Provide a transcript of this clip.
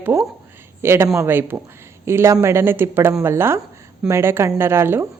ఎడమవైపు ఇలా మెడని తిప్పడం వల్ల మెడ కండరాలు.